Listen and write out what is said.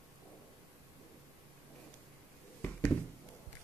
(no speech)